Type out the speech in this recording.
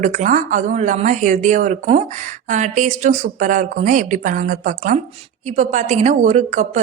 கொடுக்கலாம். அதுவும் இல்லாமல் ஹெல்த்தியாகவும் இருக்கும், டேஸ்ட்டும் சூப்பராக இருக்குங்க. எப்படி பண்ணலாங்க பார்க்கலாம். இப்போ பார்த்தீங்கன்னா ஒரு கப்.